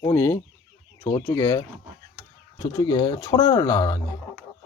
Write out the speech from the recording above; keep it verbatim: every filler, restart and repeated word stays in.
오니 저쪽에 저쪽에 초란을 놔놨네요.